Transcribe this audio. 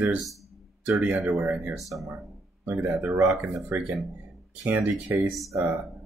There's dirty underwear in here somewhere. Look at that. They're rocking the freaking candy case.